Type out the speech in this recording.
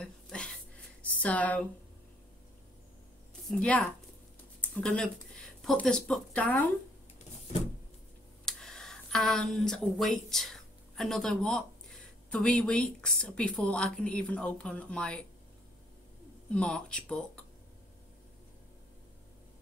So yeah, I'm gonna put this book down and wait another, what, 3 weeks before I can even open my March book.